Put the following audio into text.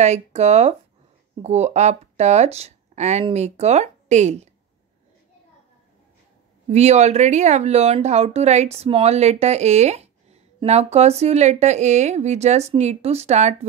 Like curve, go up, touch and make a tail. We already have learned how to write small letter A. Now cursive letter A, we just need to start.